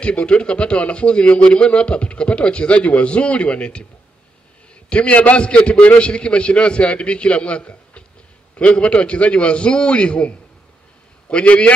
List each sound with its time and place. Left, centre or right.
0.0 s a man's voice: left
4.8 s a man's voice: left